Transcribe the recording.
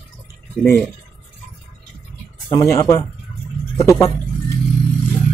Ini namanya apa? Ketupat.